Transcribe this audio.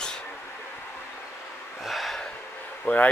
When I